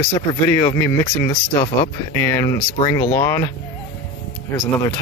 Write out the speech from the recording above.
A separate video of me mixing this stuff up and spraying the lawn. Here's another